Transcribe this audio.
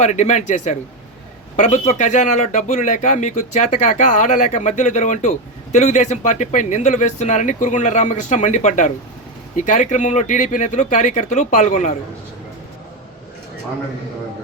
వారు డిమాండ్ చేశారు. ప్రభుత్వ ఖజానాలో డబ్బులు లేక, మీకు చేతకాక, ఆడలేక మధ్యలో దొరవంటూ తెలుగుదేశం పార్టీపై నిందలు వేస్తున్నారని కురుగుండ్ల రామకృష్ణ మండిపడ్డారు. ఈ కార్యక్రమంలో టీడీపీ నేతలు, కార్యకర్తలు పాల్గొన్నారు.